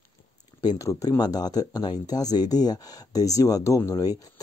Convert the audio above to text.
Pentru prima dată înaintează ideea de ziua Domnului.